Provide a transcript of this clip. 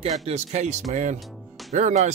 At this case, man. Very nice.